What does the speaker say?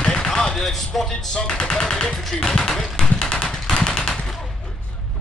Okay, I've spotted some American infantry moving.